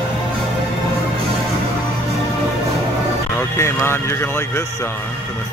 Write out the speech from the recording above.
Okay, Mom, you're gonna like this song from the